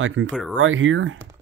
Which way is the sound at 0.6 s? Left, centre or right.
Right.